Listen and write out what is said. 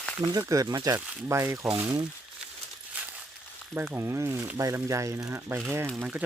มันก็เกิดมาจากใบของ ใบลำไยนะฮะใบแห้งมันก็จะ